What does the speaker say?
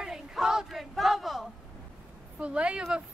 Cauldron, bubble! Fillet of a